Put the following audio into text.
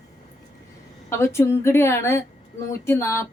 അപ്പോൾ ചുങ്കിടിയാണ് 140.